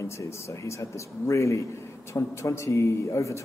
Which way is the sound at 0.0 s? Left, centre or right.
Left.